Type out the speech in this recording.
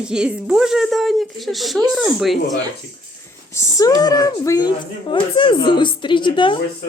Єсть. Боже, Данік, що робить? Угарчик. Що робить? Оце зустріч, да?